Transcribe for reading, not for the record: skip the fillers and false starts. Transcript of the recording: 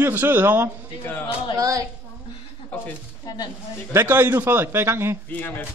Forsøget herovre. Det gør Frederik. Okay. Hvad gør I lige nu, Frederik? Hvad er I gang i? Vi er i gang med at